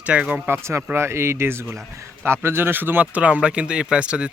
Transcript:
টাকা কম পাচ্ছেন আপনারা এই ড্রেসগুলো। তো আপনার জন্য শুধুমাত্র আমরা কিন্তু এই প্রাইসটা দিচ্ছি।